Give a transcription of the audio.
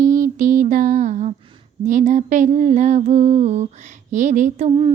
ಮೀಟಿದ ನೆನಪೆಲ್ಲವೂ ಎದೆ.